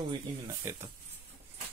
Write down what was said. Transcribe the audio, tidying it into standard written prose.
Именно это.